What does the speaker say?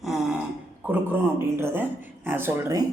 கொடுக்குறோம் அப்படின்றத நான் சொல்கிறேன்.